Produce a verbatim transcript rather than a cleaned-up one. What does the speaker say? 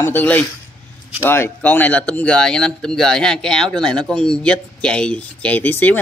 mươi tư ly. Rồi con này là tum gờ nha anh em, tum gờ ha, cái áo chỗ này nó có vết chày chày tí xíu.